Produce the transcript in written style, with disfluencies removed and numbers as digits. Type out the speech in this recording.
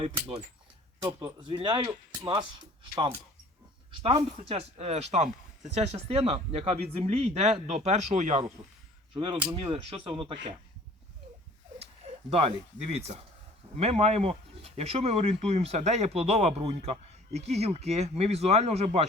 Під ноль. Тобто звільняю наш штамб. Штамб це ця частина, яка від землі йде до першого ярусу. Щоб ви розуміли, що це воно таке. Далі, дивіться, ми маємо, якщо ми орієнтуємося, де є плодова брунька, які гілки, ми візуально вже бачимо.